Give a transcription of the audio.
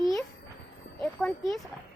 30 29.